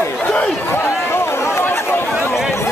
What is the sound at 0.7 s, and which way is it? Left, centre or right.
Chatter, left.